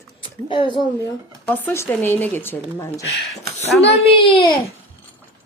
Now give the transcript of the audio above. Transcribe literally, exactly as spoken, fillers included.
Evet, olmuyor. Basınç deneyine geçelim bence. Tsunami.